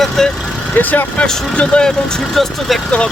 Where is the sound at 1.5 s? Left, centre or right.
Centre.